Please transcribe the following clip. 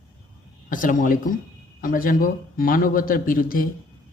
আসসালামু আলাইকুম। আমরা জানব মানবতার বিরুদ্ধে।